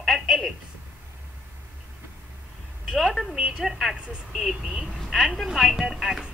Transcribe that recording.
An ellipse. Draw the major axis AB and the minor axis.